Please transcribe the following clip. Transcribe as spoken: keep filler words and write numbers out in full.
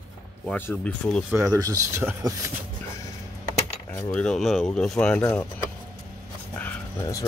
Watch, it'll be full of feathers and stuff. I really don't know. We're gonna find out. That's